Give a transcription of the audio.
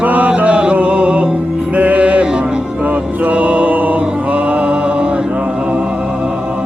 바다로 내 맘 걱정하라.